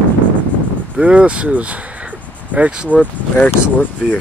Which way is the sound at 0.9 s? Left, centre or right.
Right.